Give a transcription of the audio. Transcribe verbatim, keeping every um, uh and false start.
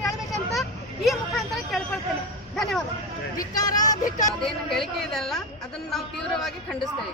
ಹೇಳ್ಬೇಕಂತ ಈ ಮುಖಾಂತರ ಕೇಳ್ಕೊಳ್ತೇನೆ. ಧನ್ಯವಾದ. ಧಿಕ್ಕಾರ, ಧಿಕ್ಕಾರ. ಅದೇನು ಹೇಳಿಕೆ ಇದೆಲ್ಲ, ಅದನ್ನು ನಾವು ತೀವ್ರವಾಗಿ ಖಂಡಿಸ್ತೇವೆ.